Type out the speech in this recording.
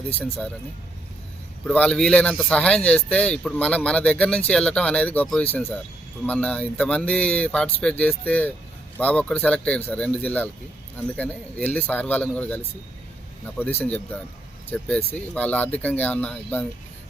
Position sir అని. ఇప్పుడు వాళ్ళు వీలైనంత సహాయం చేస్తే ఇప్పుడు మన దగ్గర నుంచి వెళ్ళటం అనేది గొప్ప విషయం సార్. ఇప్పుడు మన ఇంతమంది పార్టిసిపేట్ చేస్తే బాబు ఒక్కడు సెలెక్ట్ అయ్యింది సార్ 2 జిల్లాలకి. అందుకని వెళ్ళి సార్ వాళ్ళని కూడా కలిసి నా పొజిషన్ చెప్తామని చెప్పేసి వాళ్ళ ఆర్థికంగా ఏమన్నా ఇబ్బంది.